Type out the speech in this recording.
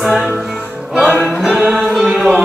Farkın yok.